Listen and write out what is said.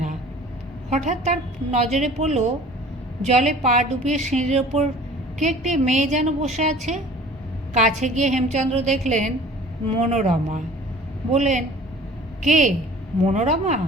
না। হঠাৎ তার নজরে পড়ল জলে পা ডুবিয়ে সিঁড়ির ওপর কে একটি মেয়ে যেন বসে আছে। কাছে গিয়ে হেমচন্দ্র দেখলেন মনোরমা। বললেন, কে, মনোরমা?